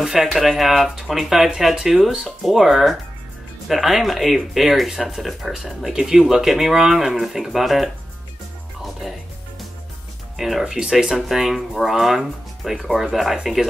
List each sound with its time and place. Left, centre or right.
0.0 s speech: centre
10.3 s speech: centre
10.6 s speech: centre
11.1 s speech: centre